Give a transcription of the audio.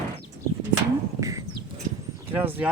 Kiraz.